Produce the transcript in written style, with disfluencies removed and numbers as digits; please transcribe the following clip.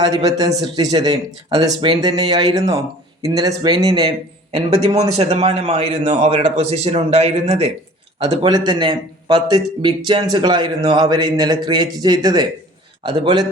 ആധിപത്യം സൃഷ്ടിച്ചത് അത് സ്പെയിൻ തന്നെയായിരുന്നു. ഇന്നലെ സ്പെയിനിനെ 83% അവരുടെ പൊസിഷൻ ഉണ്ടായിരുന്നത്. അതുപോലെ തന്നെ 10 ബിഗ് ചാൻസുകളായിരുന്നു അവർ ഇന്നലെ ക്രിയേറ്റ് ചെയ്തത്. അതുപോലെ.